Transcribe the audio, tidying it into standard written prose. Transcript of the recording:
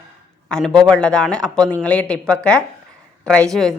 അനുഭവമുള്ളതാണ്. അപ്പോൾ നിങ്ങൾ ഈ ടിപ്പൊക്കെ ട്രൈ ചെയ്ത്.